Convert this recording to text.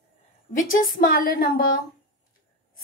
Which is smaller number?